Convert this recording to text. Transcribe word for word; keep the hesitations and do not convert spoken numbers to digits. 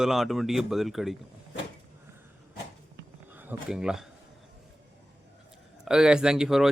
அதெல்லாம் ஆட்டோமேட்டிக்காக பதில் கிடைக்கும். ஓகேங்களா? Okay guys, thank you for.